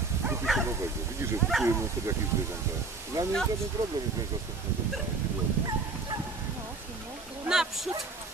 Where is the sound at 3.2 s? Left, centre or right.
Right.